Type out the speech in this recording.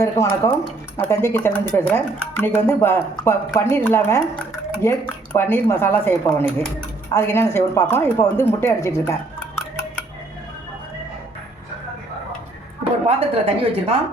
அனைவருக்கும் வணக்கம். நான் தஞ்சை கிச்சன்லேருந்து பேசுகிறேன். இன்றைக்கி வந்து பன்னீர் இல்லாமல் எக் பன்னீர் மசாலா செய்ய போகிறோம் இன்றைக்கி. அதுக்கு என்னென்ன செய்வோம்னு பார்ப்போம். இப்போ வந்து முட்டை அடிச்சிட்டு இருக்கேன். இப்போ ஒரு பாத்திரத்தில் தண்ணி வச்சுருக்கோம்.